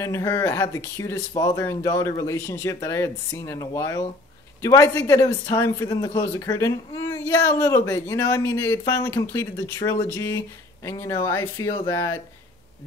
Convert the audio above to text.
And her had the cutest father and daughter relationship that I had seen in a while. Do I think that it was time for them to close the curtain? Yeah, a little bit. You know, I mean, it finally completed the trilogy, and, you know, I feel that